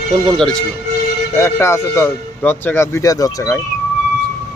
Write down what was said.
কোন কোন গাড়ি ছিল? একটা আছে 10 চাকা, দুইটা 10 চাকায়।